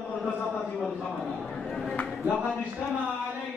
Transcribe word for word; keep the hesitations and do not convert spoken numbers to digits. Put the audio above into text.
المرتزقة والخونة. لقد اجتمع علينا.